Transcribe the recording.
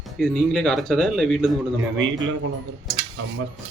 இது நீங்களே அரைச்சதா இல்லை வீட்டிலேருந்து கொண்டு வந்த மாவா? வீட்டிலேருந்து கொண்டு வந்துடும். அம்மா.